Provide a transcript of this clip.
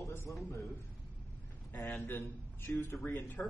This little move and then choose to reinterpret.